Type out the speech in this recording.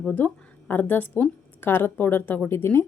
ಅರ್ಧ ಸ್ಪೂನ್ ಖಾರದ ಪೌಡರ್ ತೊಗೊಂಡಿದ್ದೀನಿ.